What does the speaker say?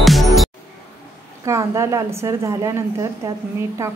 कांदा लालसर झाल्यानंतर त्यात मीठ टाकून.